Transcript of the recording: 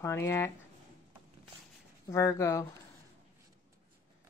Pontiac. Virgo.